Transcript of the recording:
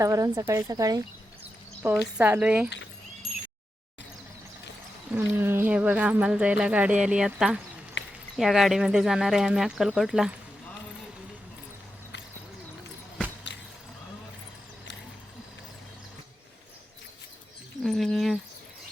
वातावरण सकाळी सकाळी पाऊस चालू आहे. आणि हे बघा, आम्हाला जायला गाडी आली आता. या गाडीमध्ये जाणार आहे आम्ही अक्कलकोटला. आणि.